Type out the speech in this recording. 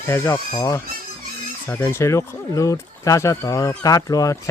Dhia zoj qhov, xav tias ntshe lub dab sab tod qab dlua.